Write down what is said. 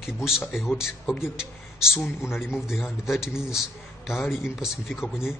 Ukigusa a hot object, soon una remove the hand. That means tayari impulse imefika kwenye.